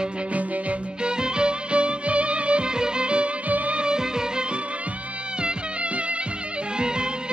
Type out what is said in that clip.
(no speech)